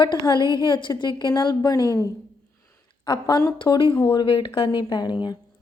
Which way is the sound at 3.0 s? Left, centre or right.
Left.